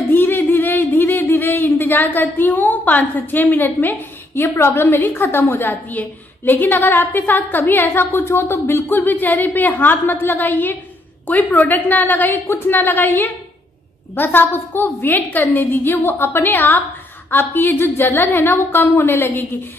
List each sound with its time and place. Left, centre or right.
0.0 s a sound: left
4.4 s a woman's voice: left
8.9 s a woman's voice: left